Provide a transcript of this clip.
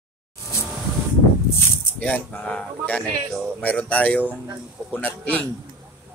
Yan mga channel. So mayroon tayong Coconut King.